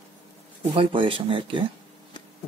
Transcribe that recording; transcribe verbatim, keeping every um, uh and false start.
উভয় পদের সঙ্গে আর কি।